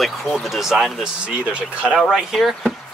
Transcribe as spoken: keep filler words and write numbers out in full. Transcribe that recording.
Really cool, the design of this seat. There's a cutout right here.